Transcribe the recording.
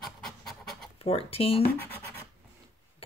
14.